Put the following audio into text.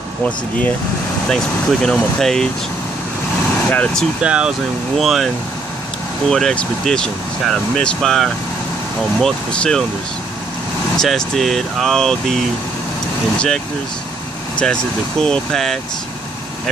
Once again, thanks for clicking on my page. Got a 2001 Ford Expedition. It's got a misfire on multiple cylinders. Tested all the injectors, tested the coil packs.